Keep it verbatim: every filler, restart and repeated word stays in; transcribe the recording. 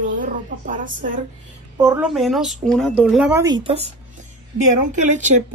De ropa para hacer por lo menos unas dos lavaditas. Vieron que le eché.